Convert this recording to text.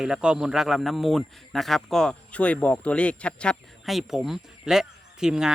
แล้วก็มนรักลำน้ำมูลนะครับ ก็ช่วยบอกตัวเลขชัดๆ ให้ผมและทีมงาน